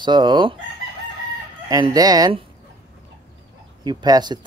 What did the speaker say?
So, and then you pass it.